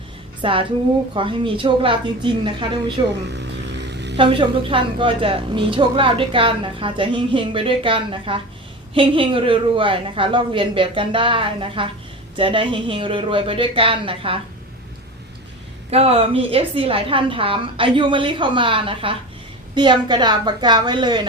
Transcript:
สาธุขอให้มีโชคลาภจริง ๆ นะคะท่านผู้ชม ท่านผู้ชมทุกท่านก็จะมีโชคลาภด้วยกันนะคะ จะเฮงๆไปด้วยกันนะคะ เฮงๆรวยๆนะคะ ลอกเลียนแบบกันได้นะคะ จะได้เฮงๆรวยๆไปด้วยกันนะคะ ก็มี FC หลายท่านถามอายุมะลิเข้ามานะคะ เตรียมกระดาษปากกาไว้เลย